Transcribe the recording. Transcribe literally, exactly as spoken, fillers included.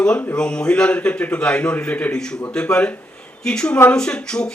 এবং মহিলাদের ক্ষেত্রে একটু gyno related issue হতে পারে। কিছু মানুষের চোখ।